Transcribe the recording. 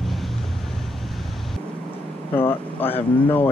Alright, I have no